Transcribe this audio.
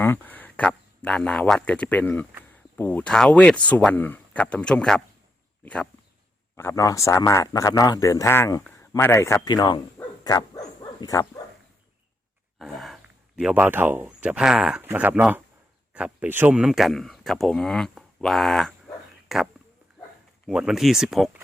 ครับด้านหน้าวัดก็จะเป็นปู่ท้าวเวสสุวรรณครับท่านผู้ชมครับ นี่ครับ นะครับเนาะสามารถนะครับเนาะเดินทางมาได้ครับพี่น้องครับนี่ครับ เดี๋ยวบ่าวเฒ่าจะพานะครับเนาะ ครับไปชมน้ำกันครับผมว่า ครับ งวดวันที่ 16